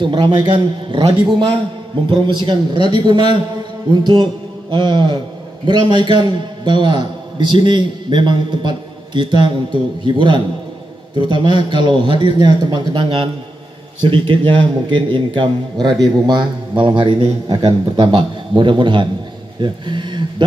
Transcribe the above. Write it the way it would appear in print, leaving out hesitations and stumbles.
Untuk meramaikan Radi Buma, mempromosikan Radi Buma, untuk meramaikan bahwa di sini memang tempat kita untuk hiburan. Terutama kalau hadirnya Tembang Kenangan, sedikitnya mungkin income Radi Buma malam hari ini akan bertambah. Mudah-mudahan. Ya.